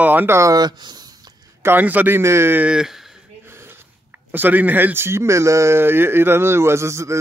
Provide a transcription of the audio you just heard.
Og andre gange, så er det en halv time eller et eller andet jo. Altså,